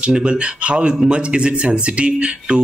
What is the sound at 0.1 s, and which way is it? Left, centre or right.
Speech, right.